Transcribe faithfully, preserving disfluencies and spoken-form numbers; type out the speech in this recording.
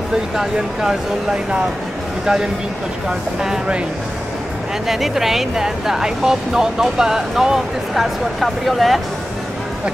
The Italian cars all line up, Italian vintage cars, and then it rained. And then it rained, and uh, I hope no, no, no of these cars were cabriolet.